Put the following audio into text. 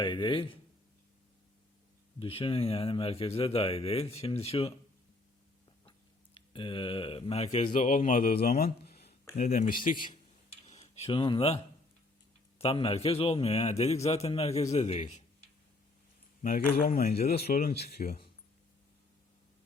Değil. Düşünün yani merkezde dahi değil. Şimdi şu merkezde olmadığı zaman ne demiştik? Şununla tam merkez olmuyor. Yani delik zaten merkezde değil. Merkez olmayınca da sorun çıkıyor.